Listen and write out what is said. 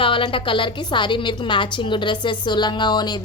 కావాలంటే ఆ కలర్కి శారీ మీకు మ్యాచింగ్ డ్రెస్సెస్, లంగా ఓని.